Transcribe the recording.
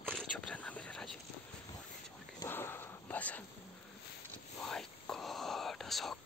चुप रहना मेरे राजे। बस। My God Ashok.